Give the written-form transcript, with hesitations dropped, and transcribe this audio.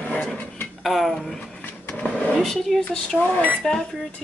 You should use a straw. It's bad for your teeth.